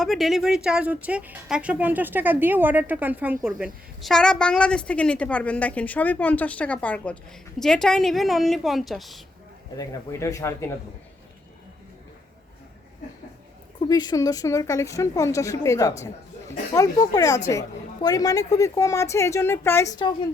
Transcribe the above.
হবে। Delivery charge হচ্ছে 150 টাকা দিয়ে অর্ডারটা কনফার্ম করবেন। সারা বাংলাদেশ থেকে নিতে পারবেন। দেখেন সবই 50 টাকা পার গজ, যেটাই নেবেন অনলি 50। দেখেন আপু, এটাও 3.5 হাত। খুবই সুন্দর সুন্দর কালেকশন 50-এ পেয়ে যাচ্ছেন। অল্প করে আছে, পরিমাণে খুবই কম আছে, এই জন্য প্রাইসটাও কিন্তু।